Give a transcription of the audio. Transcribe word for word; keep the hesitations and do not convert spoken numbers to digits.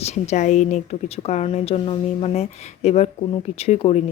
যাইনি একটু কিছু কারণের জন্য আমি মানে এবার কোনো কিছুই করিনি।